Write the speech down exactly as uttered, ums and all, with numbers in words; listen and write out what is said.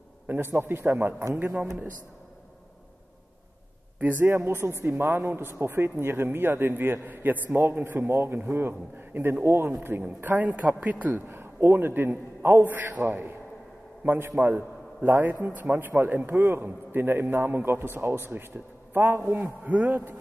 Wenn es noch nicht einmal angenommen ist? Wie sehr muss uns die Mahnung des Propheten Jeremia, den wir jetzt morgen für morgen hören, in den Ohren klingen. Kein Kapitel ohne den Aufschrei, manchmal leidend, manchmal empörend, den er im Namen Gottes ausrichtet. Warum hört